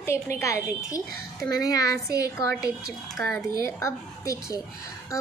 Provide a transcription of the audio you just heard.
Tape निकाल रही थी तो मैंने यहाँ से एक और टेप चिपका दी है। अब देखिए, अब।